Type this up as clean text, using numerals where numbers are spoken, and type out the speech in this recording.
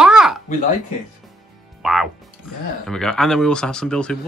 That! We like it. Wow. Yeah. There we go. And then we also have some built-in